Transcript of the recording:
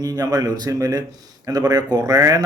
ഞാൻ പറയില്ല, ഒരു സിനിമയിൽ എന്താ പറയുക, കുറേ.